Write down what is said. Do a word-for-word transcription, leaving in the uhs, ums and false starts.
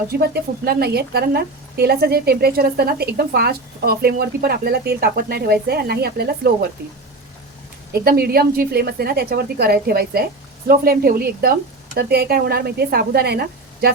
अजिबात ते फुटणार नाही आहेत, कारण ना तेलाचं जे टेम्परेचर असतं ना, ते एकदम फास्ट फ्लेमवरती पण आपल्याला तेल तापत नाही ठेवायचं आहे, नाही आपल्याला स्लोवरती. एकदम मीडियम जी फ्लेम असते ना, त्याच्यावरती करायला ठेवायचं आहे. स्लो फ्लेम ठेवली एकदम तर ते काय होणार माहिती आहे? साबुदाणा आहे ना जास्त.